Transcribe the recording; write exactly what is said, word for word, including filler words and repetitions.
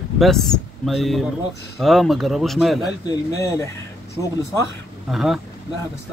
بس ما عشان ما ي... جربش. آه ما جربوش مالح. اشتغلت المالح شغل صح. اها. لا هتستحمل.